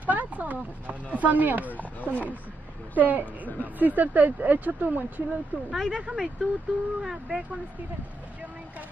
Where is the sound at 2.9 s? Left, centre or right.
Right.